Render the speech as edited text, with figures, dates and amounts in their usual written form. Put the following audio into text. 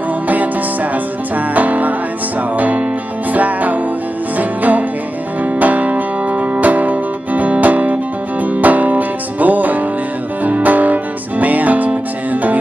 Romanticize the time I saw flowers in your hair. Takes a boy to live, takes a man to pretend.